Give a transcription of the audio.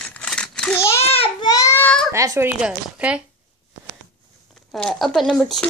Yeah, bro. That's what he does, okay? Alright, up at number 2.